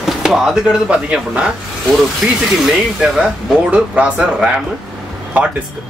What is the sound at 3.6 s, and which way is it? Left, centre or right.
Speech, centre.